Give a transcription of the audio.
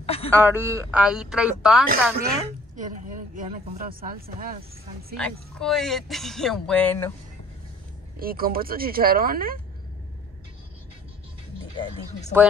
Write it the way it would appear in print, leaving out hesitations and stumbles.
Ahí trae pan también. Ya le comprado salsa, salsillas. Ay, cuídate. Bueno. ¿Y compró estos chicharrones? Dijo,